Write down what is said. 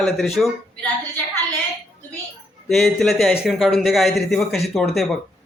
आलं त्रिशू? मी रात्रीच्या खाल्ले तुम्ही. ते तिला ते आईस्क्रीम काढून दे गायत्री, ती बघ कशी तोडते बघ.